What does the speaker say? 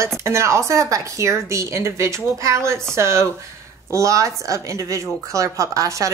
And then I also have back here the individual palettes. So lots of individual ColourPop eyeshadows.